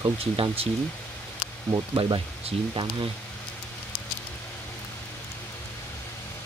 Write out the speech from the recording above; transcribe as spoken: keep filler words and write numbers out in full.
Không chín tám chín một bảy bảy chín tám hai.